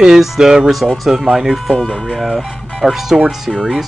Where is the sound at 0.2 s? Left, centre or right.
Centre.